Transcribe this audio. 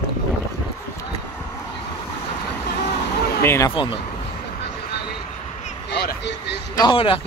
Bien, a fondo. Ahora. Ahora.